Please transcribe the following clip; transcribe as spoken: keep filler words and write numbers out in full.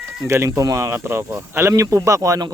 Ang galing po mga katropa. Alam niyo po ba kung anong